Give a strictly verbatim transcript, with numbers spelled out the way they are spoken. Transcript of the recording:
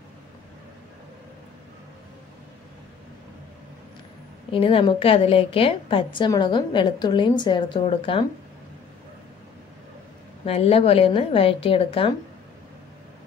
ഇനി നമുക്ക് അതിലേക്ക് പച്ചമുളകും വെളുത്തുള്ളിയും ചേർത്ത് കൊടുക്കാം. നല്ല പോലെ ഒന്ന് വഴറ്റിയെടുക്കാം.